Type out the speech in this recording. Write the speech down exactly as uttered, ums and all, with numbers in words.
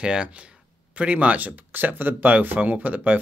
Here, pretty much, except for the Baofeng. We'll put the Baofeng.